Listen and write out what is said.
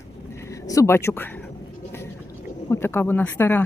Собачок. Ось така вона стара.